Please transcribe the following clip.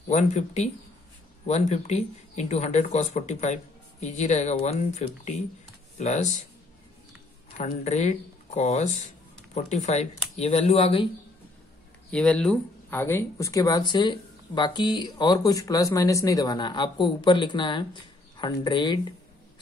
150 150 into 100 cos 45, easy रहेगा, 150 plus 100 cos 45, ये value आ गई, ये वैल्यू आ गई। उसके बाद से बाकी और कुछ प्लस माइनस नहीं दबाना, आपको ऊपर लिखना है 100।